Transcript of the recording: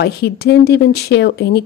He didn't even share any